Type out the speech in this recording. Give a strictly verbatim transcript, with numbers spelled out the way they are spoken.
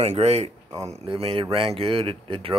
Running great. Um, I mean, it ran good. It, it drove.